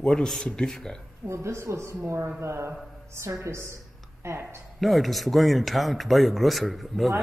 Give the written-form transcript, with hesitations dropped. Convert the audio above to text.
What was so difficult? Well, this was more of a circus act. No, it was for going in town to buy your groceries.